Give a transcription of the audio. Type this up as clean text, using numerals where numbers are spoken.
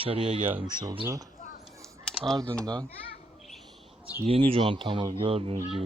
Dışarıya gelmiş oluyor. Ardından yeni contamız gördüğünüz gibi.